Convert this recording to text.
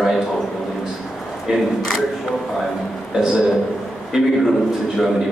Variety of buildings in a very short time as an immigrant to Germany.